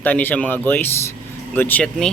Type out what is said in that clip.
Tani siya, mga guys. Good shit ni.